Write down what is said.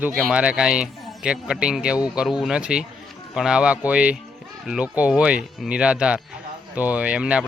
કે મારે કાંઈ કેક કટિંગ કે એવું કરવું નથી, પણ આવા કોઈ લોકો હોય નિરાધાર તો એમને આપણે.